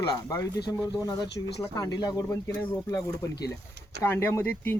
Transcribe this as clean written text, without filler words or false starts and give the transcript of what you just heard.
22 डिसेंबर 2024ला कांडी लागवड पण केल्या, रोप लागवड पण केल्या. कांड्यामध्ये तीन.